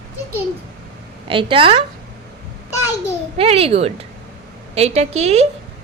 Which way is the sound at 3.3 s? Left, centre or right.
Right.